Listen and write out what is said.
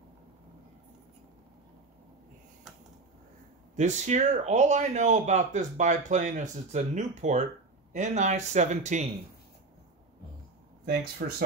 This here, all I know about this biplane is it's a Nieuport Ni-17. Thanks for